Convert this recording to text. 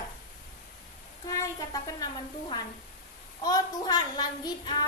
Kai katakenna man Tuhan? "O Tuhan, la nggit